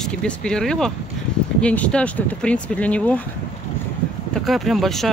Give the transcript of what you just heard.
Без перерыва. Я не считаю, что это, в принципе, для него такая прям большая.